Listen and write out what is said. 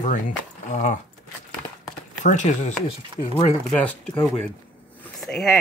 French's is really the best to go with. Say hey.